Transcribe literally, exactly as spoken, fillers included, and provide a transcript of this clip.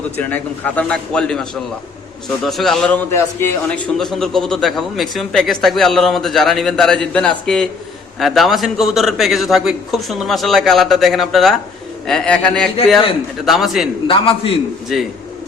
চিনেন, একদম খাতারনাক কোয়ালিটি মাশাআল্লাহ। সো দর্শক, আল্লাহর রহমতে আজকে অনেক সুন্দর সুন্দর কবুতর দেখাবো। ম্যাক্সিমাম প্যাকেজ থাকবে আল্লাহর রহমতে, যারা নেবেন তারা জিতবেন। আজকে আহ, দামাসিন কবুতরের প্যাকেজও থাকবে, খুব সুন্দর মাশাআল্লাহ। কালারটা দেখেন আপনারা, আহ, এখানে এক পেয়ার, এটা দামাসিন। দামাসিন। জি।